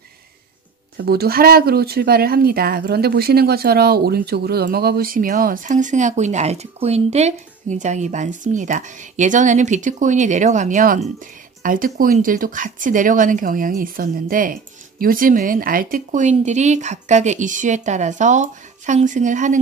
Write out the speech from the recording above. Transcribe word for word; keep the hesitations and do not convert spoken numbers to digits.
자, 모두 하락으로 출발을 합니다. 그런데 보시는 것처럼 오른쪽으로 넘어가 보시면 상승하고 있는 알트코인들 굉장히 많습니다. 예전에는 비트코인이 내려가면 알트코인들도 같이 내려가는 경향이 있었는데 요즘은 알트코인들이 각각의 이슈에 따라서 상승을 하는